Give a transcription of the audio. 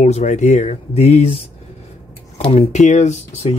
Holes right here. These come in pairs, so